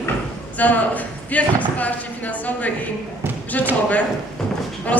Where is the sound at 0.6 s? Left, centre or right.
Left.